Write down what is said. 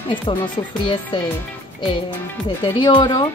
esto no sufriese deterioro.